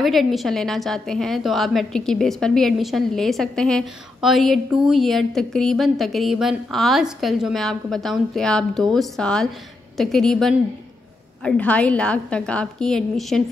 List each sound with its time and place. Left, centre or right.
0.0 s a woman's voice: centre